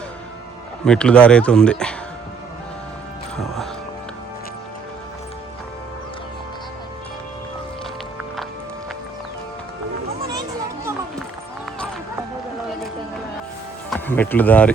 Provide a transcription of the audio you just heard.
మెట్లు దారి అయితే ఉంది. మెట్లు దారి.